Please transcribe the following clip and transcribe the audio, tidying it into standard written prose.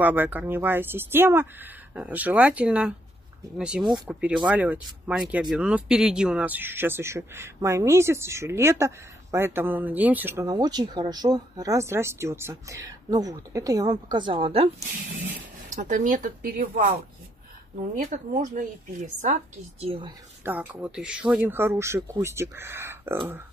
Слабая корневая система. Желательно на зимовку переваливать маленький объем. Но впереди у нас еще сейчас еще май месяц, еще лето. Поэтому надеемся, что она очень хорошо разрастется. Ну вот, это я вам показала, да? Это метод перевалки. Но метод можно и пересадки сделать. Так, вот еще один хороший кустик.